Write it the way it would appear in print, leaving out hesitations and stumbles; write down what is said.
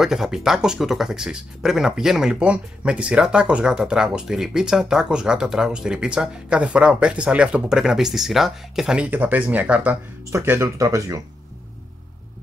Και θα πει τάκος και ούτω καθεξής. Πρέπει να πηγαίνουμε λοιπόν με τη σειρά τάκος, γάτα, τράγος, τυρί, πίτσα, τάκος, γάτα, τράγος, τυρί, πίτσα. Κάθε φορά ο παίχτης θα λέει αυτό που πρέπει να πει στη σειρά και θα ανοίγει και θα παίζει μια κάρτα στο κέντρο του τραπεζιού.